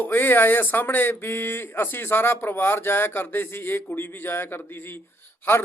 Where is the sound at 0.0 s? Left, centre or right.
Left.